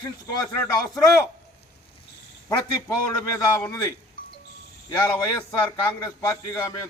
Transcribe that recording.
రక్షించుకోవాల్సిన అవసరం ప్రతి పౌరుడి మీద ఉన్నది. ఇవాళ వైఎస్ఆర్ కాంగ్రెస్ పార్టీగా మేము.